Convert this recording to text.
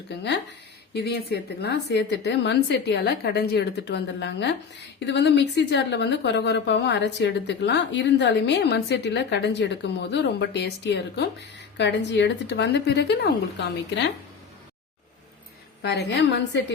இருக்குங்க. இதையும் சேர்த்துக்கலாம். சேர்த்துட்டு மண் சட்டியால கடைஞ்சி எடுத்துட்டு வந்துடலாங்க. இது வந்து மிக்சி ஜார்ல வந்து கொர கொரப்பாவும் அரைச்சி எடுத்துக்கலாம். இருந்தாலுமே மண் சட்டியில கடைஞ்சி எடுக்கும் போது ரொம்ப டேஸ்டியா இருக்கும். கடைஞ்சி எடுத்துட்டு வந்த பிறகு நான் உங்களுக்கு காமிக்கிறேன். பாருங்க, மண் சட்டி.